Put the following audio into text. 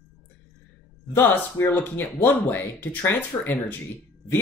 Thus, we are looking at one way to transfer energy via